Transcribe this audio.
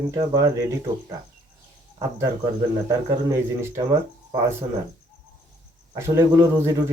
বা রেডি টোপটা আবদার করবেন না, তার কারণে এই জিনিসটা আমার পার্সোনাল। আসলে এগুলো রুজি রুটি।